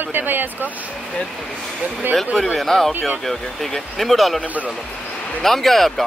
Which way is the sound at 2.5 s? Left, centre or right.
Centre.